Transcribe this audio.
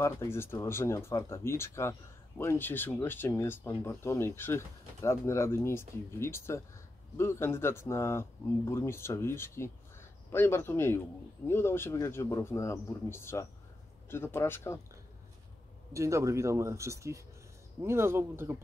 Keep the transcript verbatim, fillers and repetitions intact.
Bartek ze Stowarzyszenia Otwarta Wieliczka. Moim dzisiejszym gościem jest pan Bartłomiej Krzych, radny Rady Miejskiej w Wieliczce, były kandydat na burmistrza Wieliczki. Panie Bartłomieju, nie udało się wygrać wyborów na burmistrza. Czy to porażka? Dzień dobry, witam wszystkich. Nie nazwałbym tego